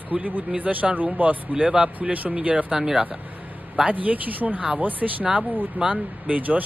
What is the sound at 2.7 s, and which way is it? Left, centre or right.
Speech, centre.